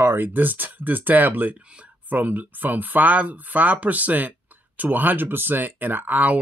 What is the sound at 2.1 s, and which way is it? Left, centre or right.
Speech, right.